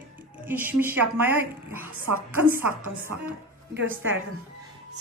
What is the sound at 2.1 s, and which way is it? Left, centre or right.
Speech, right.